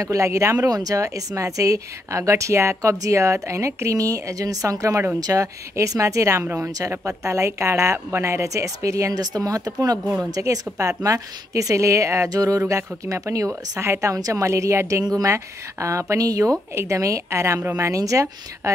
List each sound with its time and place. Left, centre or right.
0.0 s speech: right
0.7 s speech: right
6.4 s a woman's voice: right
7.1 s speech: right
9.2 s speech: right
12.3 s speech: right